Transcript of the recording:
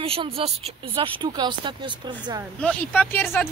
Za sztukę ostatnio sprawdzałem. No i papier za